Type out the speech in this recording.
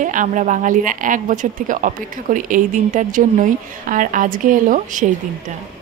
আমরা বাঙালিরা এক বছর থেকে অপেক্ষা করি এই দিনটার জন্যই, আর আজকে এলো সেই দিনটা।